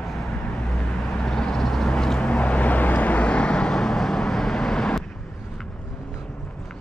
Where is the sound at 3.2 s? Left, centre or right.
Left.